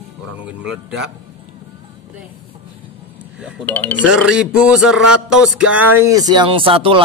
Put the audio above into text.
Orang nungguin meledak. Ya, aku doain. 1100 guys, yang satu.